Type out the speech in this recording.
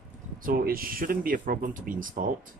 So it shouldn't be a problem to be installed.